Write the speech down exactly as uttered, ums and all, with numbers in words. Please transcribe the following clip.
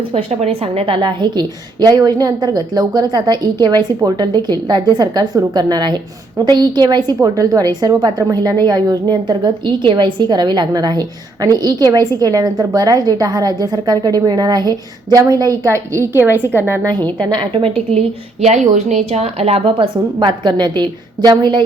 स्पष्टपणे सांगण्यात आलं आहे की या योजनेअंतर्गत लवकरच आता ई के Y C portal देखील राज्य सरकार सुरू करणार आहे. आता ई के वाय सी पोर्टलद्वारे सर्व पात्र महिलांना या योजनेअंतर्गत ई के वाय सी करावी लागणार आहे आणि ई के वाय सी केल्यानंतर बराच डेटा हा राज्य सरकारकडे मिळणार आहे. ज्या महिला ई का ई के वाय सी करणार नाही, त्यांना ॲटोमॅटिकली या योजनेच्या लाभापासून बाद करण्यात येईल. ज्या महिला